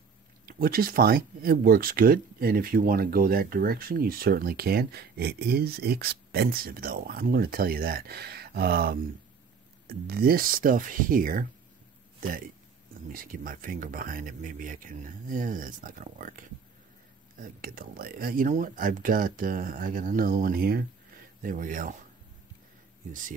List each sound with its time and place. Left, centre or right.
0.5 s speech: right